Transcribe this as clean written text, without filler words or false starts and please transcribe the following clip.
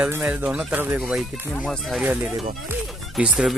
अभी मेरे दोनों तरफ देखो भाई कितनी मस्त हरियाली देखो, इस तरफ।